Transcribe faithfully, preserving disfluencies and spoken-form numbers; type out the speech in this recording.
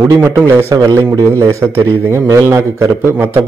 முடி மட்டும் லேசாக வெள்ளை முடி வந்து லேசாக தெரியுதுங்க. மேல்நாக்கு கருப்பு, மற்ற.